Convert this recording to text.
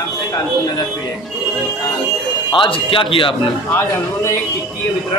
से कानपुर नगर पे है। आज क्या किया आपने? आज हम लोगों ने एक टिक्की का वितरण।